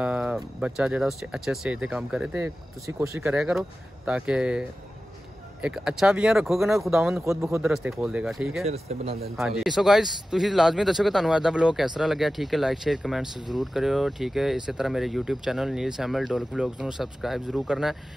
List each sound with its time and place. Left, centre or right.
0.0 s a man's voice: centre
8.6 s speech: right
9.4 s a man's voice: centre